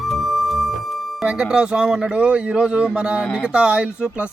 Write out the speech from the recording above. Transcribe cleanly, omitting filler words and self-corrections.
వెంకట్రావు స్వామి ఉన్నాడు. ఈరోజు మన నిఖితా ఆయిల్స్ ప్లస్.